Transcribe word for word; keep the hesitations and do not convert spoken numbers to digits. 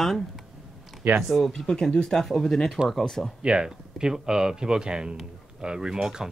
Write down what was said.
Yes. So people can do stuff over the network also. Yeah, people uh, people can uh, remote control.